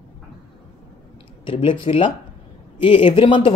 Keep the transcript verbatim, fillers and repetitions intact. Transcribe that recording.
Triplex villa. ఈ every month.